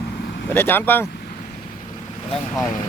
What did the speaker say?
เป็นอาจารย์ปัง กำลังห้อย